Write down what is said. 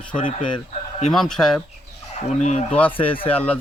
শরীফের ইমাম সাহেব উনি দোয়া চেয়েছে আল্লাহ।